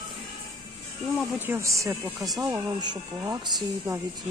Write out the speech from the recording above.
Ну, мабуть, я все показала вам, що по акції, навіть.